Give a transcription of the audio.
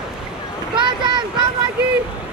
Go, James, go, Mikey!